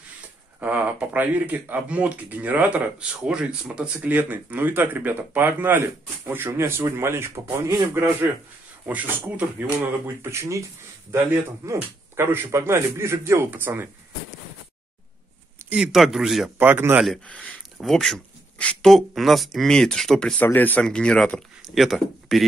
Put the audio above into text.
По проверке обмотки генератора, схожей с мотоциклетной. Ну и так, ребята, погнали. В общем, у меня сегодня маленечко пополнение в гараже. В общем, скутер, его надо будет починить до лета. Ну, короче, погнали, ближе к делу, пацаны. Итак, друзья, погнали. В общем, что у нас имеется, что представляет сам генератор? Это